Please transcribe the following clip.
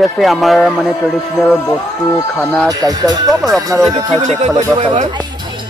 আছে আমাৰ মানে ট্ৰেডিশ্যনেল বস্তু, খানা, কালচাৰ চব আৰু আপোনালোকক দেখাইছে একফালৰ পৰা চাই যাওক।